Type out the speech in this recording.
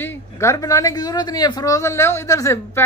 घर बनाने की जरूरत नहीं है, फ्रोजन ले इधर से।